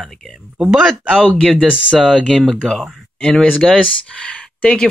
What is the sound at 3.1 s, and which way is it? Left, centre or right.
Speech, centre.